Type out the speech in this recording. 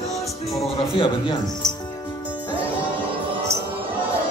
Χορογραφία, παιδιά.